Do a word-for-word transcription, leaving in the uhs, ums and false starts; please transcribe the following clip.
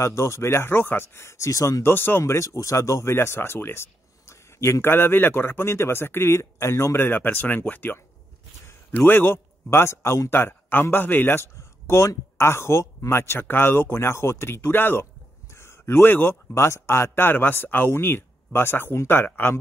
Dos velas rojas. Si son dos hombres, usa dos velas azules. Y en cada vela correspondiente vas a escribir el nombre de la persona en cuestión. Luego vas a untar ambas velas con ajo machacado, con ajo triturado. Luego vas a atar, vas a unir, vas a juntar ambas.